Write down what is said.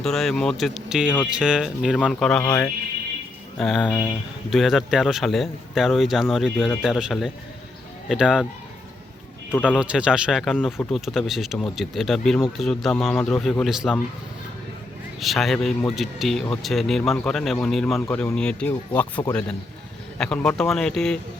বন্ধুরা, এই মসজিদটি হচ্ছে নির্মাণ করা হয় 2013 সালে, 13ই জানুয়ারি 2013 সালে। এটা টোটাল হচ্ছে 451 ফুট উচ্চতা বিশিষ্ট মসজিদ। এটা বীর মুক্তিযোদ্ধা মোহাম্মদ রফিকুল ইসলাম সাহেব এই মসজিদটি হচ্ছে নির্মাণ করেন এবং নির্মাণ করে উনি এটি ওয়াকফ করে দেন। এখন বর্তমানে এটি